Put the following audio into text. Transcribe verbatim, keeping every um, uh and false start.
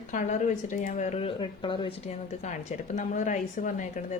Colour വെച്ചിട്ട് ഞാൻ വേറൊരു റെഡ് കളർ വെച്ചിട്ട് ഞാൻ നിങ്ങൾക്ക് കാണിച്ചു തരാം. ഇപ്പം നമ്മൾ റൈസ് പറഞ്ഞേക്കണത്.